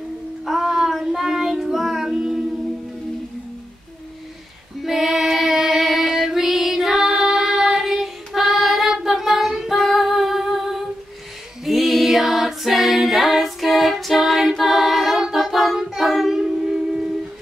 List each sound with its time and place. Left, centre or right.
0.5 s child singing: centre
4.8 s female singing: centre
11.6 s music: centre
14.6 s singing: centre
16.7 s a sound: centre